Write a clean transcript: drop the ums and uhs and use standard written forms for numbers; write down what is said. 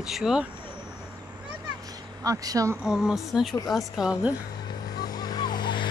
Geçiyor. Akşam olmasına çok az kaldı.